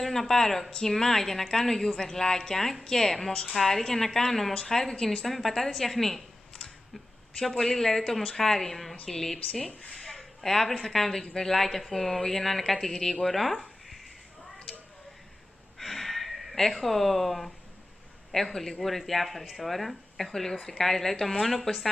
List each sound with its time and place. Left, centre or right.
0.0 s a woman's voice: centre
5.0 s a woman's voice: centre
7.5 s a woman's voice: centre
9.7 s a woman's voice: left
9.9 s a sound: centre
10.8 s a woman's voice: centre
12.8 s speech: centre
15.8 s a sound: centre
16.5 s a woman's voice: centre